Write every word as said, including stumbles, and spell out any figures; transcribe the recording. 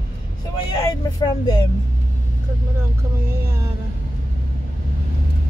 So why you hide me from them? Because I don't come in your yard.